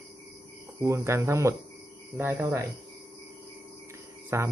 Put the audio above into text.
คูณกันทั้งหมดได้เท่าไหร่